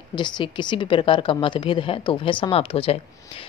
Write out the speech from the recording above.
जिससे किसी भी प्रकार का मतभेद है तो वह समाप्त हो जाए।